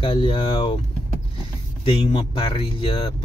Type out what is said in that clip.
Bacalhau. Tem uma parrilha.